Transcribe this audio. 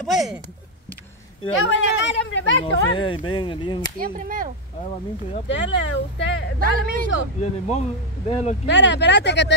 Pues. Ya voy a llegar, hombre, Beto. No sé, ven, eligen ustedes. ¿Quién primero? Ahí va Mincho ya. Dele usted, dale, Mincho. Y el limón, déjelo aquí. Espera, espérate que te